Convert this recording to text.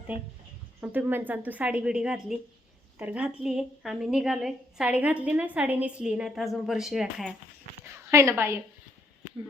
ते मग तुम्ही म्हणता तू साडी बिडी घातली तर घातली. आम्ही निघालोय. साडी घातली नाही, साडी नेसली नाही तर अजून बरं शिव्या खाया हाय ना बाय.